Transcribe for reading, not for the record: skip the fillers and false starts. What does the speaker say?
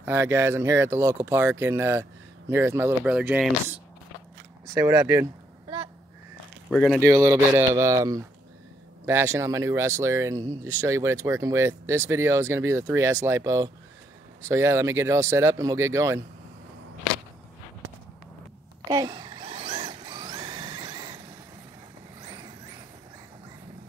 All right, guys, I'm here at the local park, and I'm here with my little brother James. Say what up, dude. What up? We're gonna do a little bit of bashing on my new Rustler and just show you what it's working with. This video is gonna be the 3S LiPo. So yeah, let me get it all set up and we'll get going. Okay.